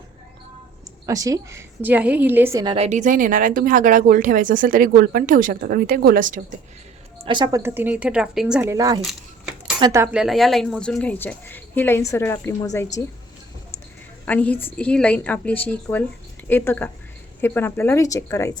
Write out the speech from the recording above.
अशी जी आहे ही लेस येणार आहे, डिझाईन येणार आहे. आणि तुम्ही हा गळा गोल ठेवायचा असेल तरी गोल पण ठेवू शकता, तर मी इथे गोलच ठेवते. अशा पद्धतीने इथे ड्राफ्टिंग झालेलं आहे. आता आपल्याला या लाईन मोजून घ्यायची आहे. ही लाईन सरळ आपली मोजायची आणि ही लाईन आपली अशी इक्वल येतं का हे पण आपल्याला रिचेक करायचं.